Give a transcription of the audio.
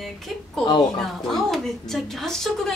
結構いいな。青かっこいい。青めっちゃ発色が。